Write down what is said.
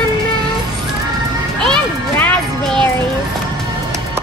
And raspberries.